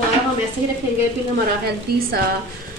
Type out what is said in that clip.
हम ऐसे ही रखेंगे, फिर हमारा हेल्थी सा।